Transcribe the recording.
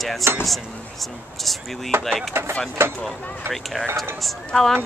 Dancers and some just really like fun people, great characters. How long